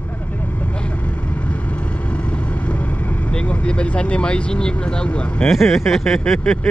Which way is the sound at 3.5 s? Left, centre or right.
Left.